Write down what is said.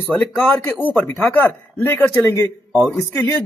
वाले कार के ऊपर बिठाकर लेकर चलेंगे और इसके लिए।